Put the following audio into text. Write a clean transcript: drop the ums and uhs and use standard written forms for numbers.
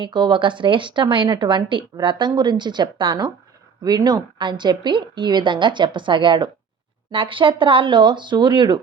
నీకు ఒక శ్రేష్టమైనటువంటి వ్రతం గురించి చెప్తాను విను అని చెప్పి ఈ విధంగా చెప్పసాగాడు. నక్షత్రాల్లో సూర్యుడు.